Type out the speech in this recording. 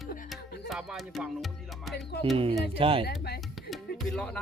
หินสามวาฬอยู่ฝั่งนู้นที่เรามา เป็นข้อมูลที่น่าเชื่อถือได้ไหม ปิดเลาะ